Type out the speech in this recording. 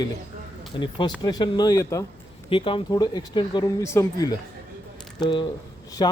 गेले आणि फ्रस्ट्रेशन न येता हे काम थोडं एक्सटेंड करून मी संपविलं तर.